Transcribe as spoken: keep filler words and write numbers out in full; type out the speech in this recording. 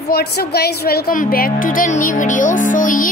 What's up guys, welcome back to the new video. So ये।